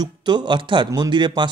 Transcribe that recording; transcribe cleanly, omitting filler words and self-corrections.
যুক্ত, অর্থাৎ মন্দিরে 5